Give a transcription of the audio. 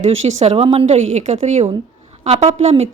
दिवशी सर्व मंडळी एकत्र येऊन आपापल्या.